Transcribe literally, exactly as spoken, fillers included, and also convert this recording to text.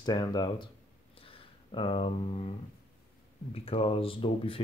Stand out, um, because Dolby.